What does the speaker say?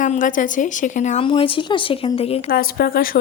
আম গাছ আছে, সেখানে আম হয়েছিল, সেখান থেকে গাছ পাকা।